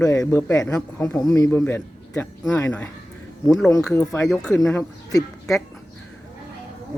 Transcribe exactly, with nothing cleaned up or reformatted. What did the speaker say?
ด้วยเบอร์แปดครับ ของผมมีเบอร์แปดจะง่ายหน่อย หมุนลงคือไฟยกขึ้นนะครับสิบแก๊ก